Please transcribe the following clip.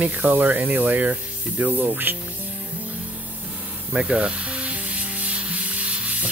Any color, any layer, you do a little, make a